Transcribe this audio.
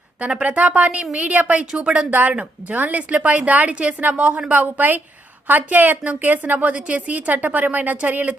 తన ప్రతాపాన్ని మీడియాపై చూపడం దారుణం. జర్నలిస్టులపై దాడి చేసిన మోహన్ బాబుపై హత్యాయత్నం కేసు నమోదు చేసి చట్టపరమైన చర్యలు.